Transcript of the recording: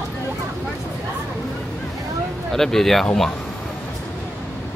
အဲ့ဒါဗေဒင်ဟိုမှာ။